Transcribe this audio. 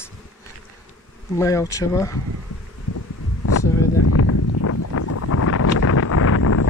Mai iau ceva să vedem.